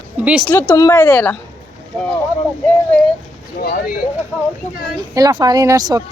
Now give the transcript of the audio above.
ಬಿಸಿಲು ತುಂಬ ಇದೆ ಅಲ್ಲ, ಎಲ್ಲ ಫಾರಿನರ್ಸ್.